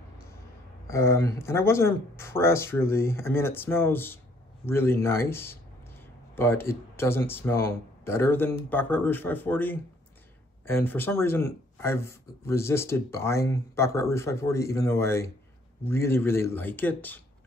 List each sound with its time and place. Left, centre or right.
0.8 s speech: centre